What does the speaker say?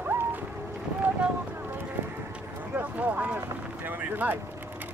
You're like, I will do it later. You got small hands. Yeah, your knife.